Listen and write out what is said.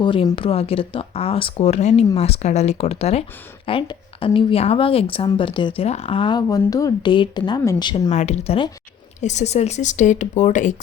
Improve ಆಗಿರುತ್ತೋ ಆ ಸ್ಕೋರ್ನೇ ನಿಮ್ಮ marks ಕಾರ್ಡಲ್ಲಿ ಕೊಡ್ತಾರೆ. ಆ್ಯಂಡ್ ನೀವು ಯಾವಾಗ ಎಕ್ಸಾಮ್ ಬರೆದಿರ್ತೀರ, ಆ ಒಂದು ಡೇಟನ್ನ ಮೆನ್ಷನ್ ಮಾಡಿರ್ತಾರೆ. SSLC state board.